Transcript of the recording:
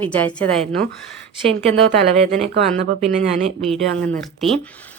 വിചാരിച്ചതായിരുന്നു. പക്ഷെ എനിക്കെന്തോ തലവേദനയൊക്കെ വന്നപ്പോൾ പിന്നെ ഞാൻ വീഡിയോ അങ്ങ് നിർത്തി.